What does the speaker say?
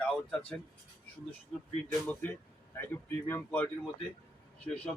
Gown চাচ্ছেন সুন্দর সুন্দর প্রিন্টের মধ্যে, একদম প্রিমিয়াম কোয়ালিটির মধ্যে, সেসব।